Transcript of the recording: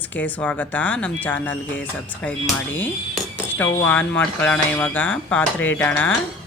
ಸ್ವಾಗತ. ನಮ್ಮ ಚಾನಲ್ಗೆ ಸಬ್ಸ್ಕ್ರೈಬ್ ಮಾಡಿ. ಸ್ಟವ್ ಆನ್ ಮಾಡ್ಕೊಳ್ಳೋಣ. ಇವಾಗ ಪಾತ್ರೆ ಇಡೋಣ.